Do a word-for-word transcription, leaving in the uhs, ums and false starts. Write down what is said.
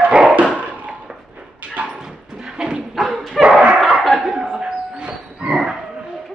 Oh my god.